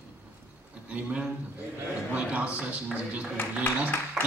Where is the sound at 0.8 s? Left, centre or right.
Right.